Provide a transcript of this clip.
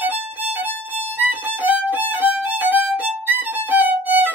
(no speech)